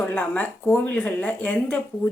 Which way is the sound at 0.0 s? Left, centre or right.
Left.